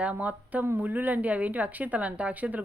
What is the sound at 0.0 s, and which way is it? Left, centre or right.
A woman's voice, right.